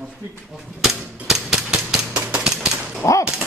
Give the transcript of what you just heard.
Rentre.